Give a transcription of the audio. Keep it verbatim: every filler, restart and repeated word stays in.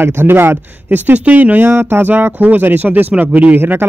लागि धन्यवाद। यस्तै यस्तै नयाँ ताजा खोज अनि सन्देशमूलक भिडियो हेर्नका।